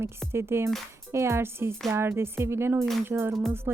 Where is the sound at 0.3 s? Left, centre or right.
Right.